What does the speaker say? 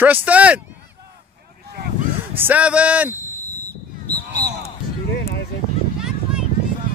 Tristan! 7! Scoot in, Isaac.